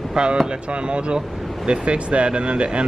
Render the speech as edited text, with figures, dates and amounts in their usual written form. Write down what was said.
Power electronic module. They fixed that, and then they